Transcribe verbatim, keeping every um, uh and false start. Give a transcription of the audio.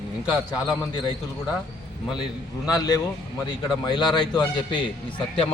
ఇంకా చాలామంది రైతులు కూడా మళ్ళీ రుణాలు లేవు. మరి ఇక్కడ మహిళా రైతు అని చెప్పి ఈ సత్యం.